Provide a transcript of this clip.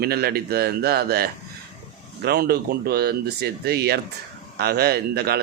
மின்னல் அடித்ததாக இருந்தால் அதை கிரவுண்டுக்கு கொண்டு வந்து சேர்த்து எர்த். ஆக இந்த கால.